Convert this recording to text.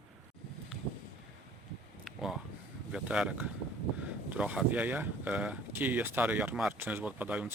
Ò, wiaterk trochã wieje. Kij je stôri jarmarczny z òdpadającyma